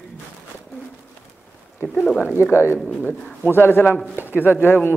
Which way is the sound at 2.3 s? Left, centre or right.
Left.